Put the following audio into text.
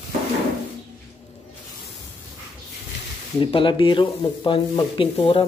Hindi pala biro magpintura.